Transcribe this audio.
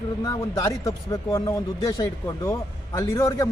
ಒಂದು ದಾರಿ ತಪ್ಪಿಸ್ಬೇಕು ಅನ್ನೋ ಒಂದು ಉದ್ದೇಶ ಇಟ್ಕೊಂಡು ಅಲ್ಲಿರೋರಿಗೆ.